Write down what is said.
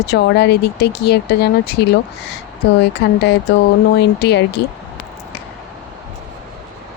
চড়ার এদিকটায় কি একটা যেন ছিল, তো এখানটায় তো নো এন্ট্রি আর কি।